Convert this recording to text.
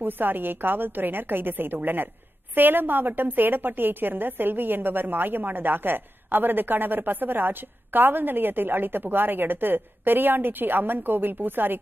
பூசாரியை காவல்துறையினர் கைது செய்துள்ளனர். சேலம் மாவட்டம் சேடப்பட்டியைச் சேர்ந்த செல்வி என்பவர் மாயமானதாக அவரது கணவர் பசவராஜ் காவல் நிலையத்தில் அளித்த புகாரை அடுத்து பெரியாண்டிச்சி அம்மன் கோவில் பூசாரி.